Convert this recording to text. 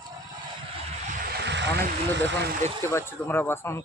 অনেকগুলো দেখুন, দেখতে পাচ্ছ তোমরা বাসন।